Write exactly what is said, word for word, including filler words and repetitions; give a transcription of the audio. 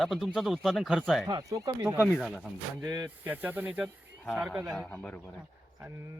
पण तुमचा जो उत्पादन खर्च आहे हा, तो कमी झाला. तो कमी झाला समजा. म्हणजे त्याच्यात आणि याच्यात सारखाच हा, हा, आहे. हा, बरोबर आहे. आणि.